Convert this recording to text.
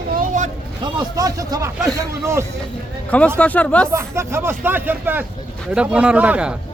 15 17 ونص. 15 বাস। 15 بس. এটা 15 টাকা।